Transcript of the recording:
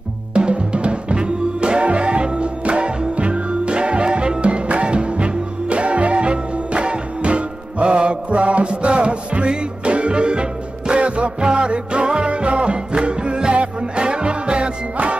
Across the street, there's a party going on, laughing and dancing.